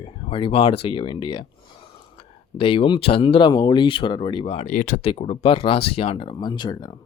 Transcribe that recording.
வழிபாடு செய்ய வேண்டிய தெய்வம் சந்திரமௌலீஸ்வரர் வழிபாடு ஏற்றத்தை கொடுப்பார். ராசியா நிறம் மஞ்சள் நிறம்.